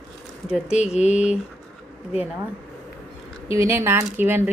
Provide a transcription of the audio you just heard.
ಜೊತೆಗೆ ಇದೇನೋ ಇವಿನೇ ನಾನು ಕಿವ್ಯಾನ್.